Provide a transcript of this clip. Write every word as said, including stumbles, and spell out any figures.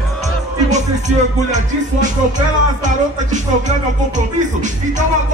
E você se orgulha disso, atropela as garotas de programa é o compromisso. Então agora.